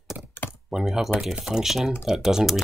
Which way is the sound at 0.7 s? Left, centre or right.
Centre.